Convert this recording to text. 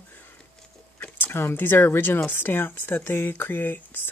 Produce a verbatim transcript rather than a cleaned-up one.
Um, these are original stamps that they create.